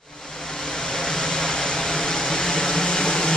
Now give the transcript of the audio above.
(no speech)